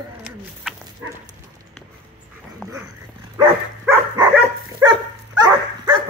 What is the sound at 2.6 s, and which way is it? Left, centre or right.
Dog, centre.